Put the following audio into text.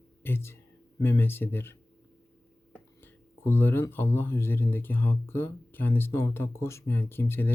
Etmemesidir. Kulların Allah üzerindeki hakkı kendisine ortak koşmayan kimselerin.